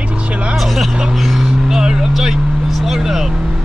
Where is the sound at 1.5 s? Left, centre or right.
Centre.